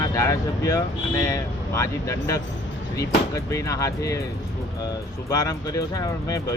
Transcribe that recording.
ધારાસભ્ય અને માજી દંડક શ્રી પંકજભાઈના હાથે શુભારંભ કર્યો છે અને મેં.